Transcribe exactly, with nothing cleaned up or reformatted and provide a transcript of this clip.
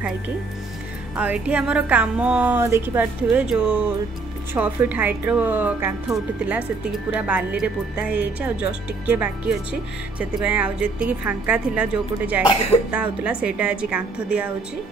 ଖାଇକି। ଆଉ ଏଠି ଆମର କାମ ଦେଖିପାରୁଥିବେ, ଯେଉଁ ଛଅ ଫିଟ୍ ହାଇଟ୍ର କାନ୍ଥ ଉଠିଥିଲା, ସେତିକି ପୁରା ବାଲିରେ ପୋତା ହେଇଯାଇଛି, ଆଉ ଜଷ୍ଟ ଟିକେ ବାକି ଅଛି। ସେଥିପାଇଁ ଆଉ ଯେତିକି ଫାଙ୍କା ଥିଲା, ଯେଉଁପଟେ ଯାଇକି ପୋତା ହେଉଥିଲା, ସେଇଟା ଆଜି କାନ୍ଥ ଦିଆହେଉଛି।